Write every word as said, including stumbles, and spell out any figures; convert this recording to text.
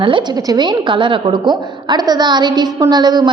நல்ல சிக்கச்சிவேன் கலரை கொடுக்கும். அடுத்ததாக அரை டீஸ்பூன் அளவு.